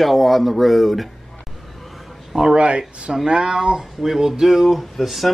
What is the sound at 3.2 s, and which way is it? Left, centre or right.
Speech, right.